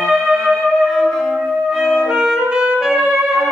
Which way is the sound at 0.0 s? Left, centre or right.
Centre.